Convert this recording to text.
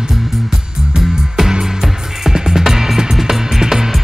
(no speech)